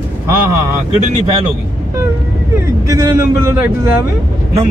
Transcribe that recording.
हाँ, हाँ, हाँ, किडनी फेल होगी। कितने नंबर दा डॉक्टर साहब?